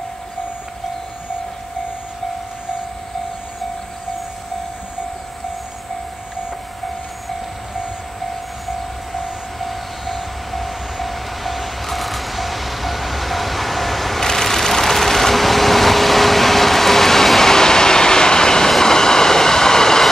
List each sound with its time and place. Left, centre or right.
8.3 s train: centre
9.6 s vehicle: centre; by 18.7 s left
18.8 s train: centre